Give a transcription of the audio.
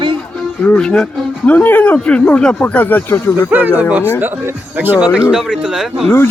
Różne. No nie no, przecież można pokazać, co tu wyprawiają, nie? Jak się ma taki dobry telefon. Ludzie.